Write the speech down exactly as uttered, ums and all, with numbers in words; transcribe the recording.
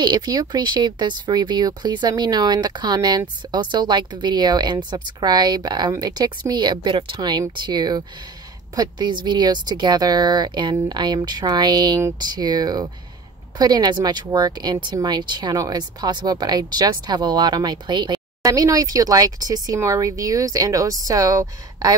If you appreciate this review, please let me know in the comments. Also like the video and subscribe. Um, it takes me a bit of time to put these videos together, and I am trying to put in as much work into my channel as possible, but I just have a lot on my plate. Let me know if you'd like to see more reviews, and also I